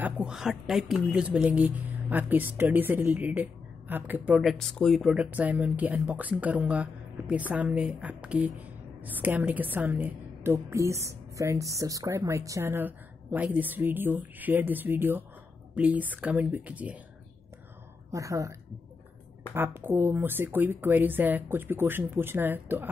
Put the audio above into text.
आपको हर टाइप की वीडियोस मिलेंगी, आपकी स्टडी से रिलेटेड, आपके प्रोडक्ट्स, कोई भी प्रोडक्ट्स आए मैं उनकी अनबॉक्सिंग करूँगा आपके सामने, आपकी कैमरे के सामने। तो please friends subscribe my channel, like this video, share this video, please comment भी कीजिए। और हाँ, आपको मुझसे कोई भी क्वेरीज है, कुछ भी क्वेश्चन पूछना है तो।